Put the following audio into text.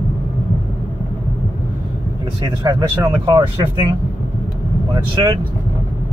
You can see the transmission on the car is shifting when it should.